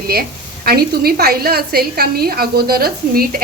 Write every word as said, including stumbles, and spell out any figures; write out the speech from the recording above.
आहे. आणि तुम्ही पाहिलं असेल का मी अगोदरच मीठ.